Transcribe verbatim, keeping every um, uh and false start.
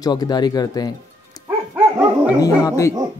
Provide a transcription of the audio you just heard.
चौकीदारी करते हैं। अभी यहाँ पे।